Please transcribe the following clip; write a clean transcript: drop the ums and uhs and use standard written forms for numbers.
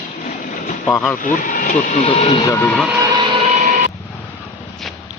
পাহাড়পুর প্রত্নতাত্ত্বিক জাদুঘর।